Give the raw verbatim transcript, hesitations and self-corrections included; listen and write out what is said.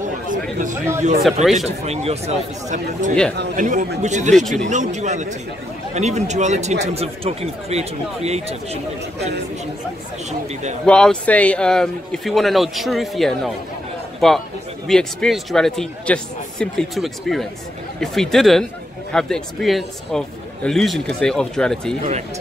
Because you, you're Separation. Identifying yourself as separate. Yeah. And which is, there should be no duality. And even duality in terms of talking of creator and created shouldn't, shouldn't, shouldn't, shouldn't be there. Well, I would say um, if you want to know truth, yeah, no. But we experience duality just simply to experience. If we didn't have the experience of illusion, you could say, of duality, Correct.